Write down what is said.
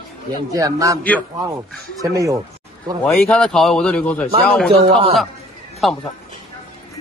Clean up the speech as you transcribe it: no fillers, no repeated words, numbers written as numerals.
眼睛慢别慌，钱没有。我一看到烤鱼我都流口水，其他我都看不上，看不上。